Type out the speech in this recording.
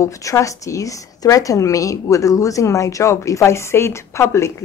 Trustees threatened me with losing my job if I said publicly.